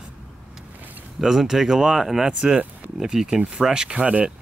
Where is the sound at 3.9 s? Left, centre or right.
Right.